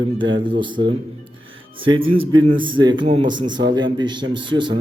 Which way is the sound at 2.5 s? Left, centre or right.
Centre.